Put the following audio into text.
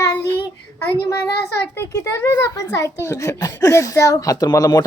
आली आणि मला असं वाटतं की दररोज आपण सायकल घेत जाऊ. हा तर मला मोठा.